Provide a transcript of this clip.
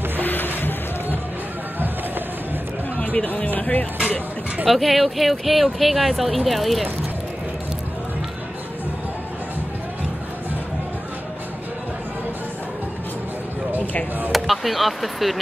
I don't want to be the only one. Hurry up, eat it. Okay, guys, I'll eat it, I'll eat it. Okay. Walking off the food.